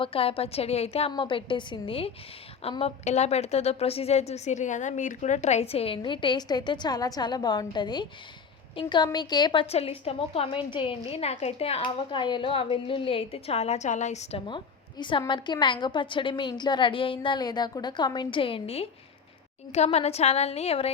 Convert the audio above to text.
ఆవకాయ పచ్చడి అయితే అమ్మ పెట్టేసింది. అమ్మ ఎలా పెడుతుందో ప్రొసీజర్ చూసిర్రు కదా, మీరు కూడా ట్రై చేయండి. టేస్ట్ అయితే చాలా చాలా బాగుంటుంది. ఇంకా మీకు ఏ పచ్చళ్ళు ఇష్టమో కామెంట్ చేయండి. నాకైతే ఆవకాయలో ఆ వెల్లుల్లి అయితే చాలా చాలా ఇష్టము. ఈ సమ్మర్కి మ్యాంగో పచ్చడి మీ ఇంట్లో రెడీ అయిందా లేదా కూడా కామెంట్ చేయండి. ఇంకా మన ఛానల్ని ఎవరైనా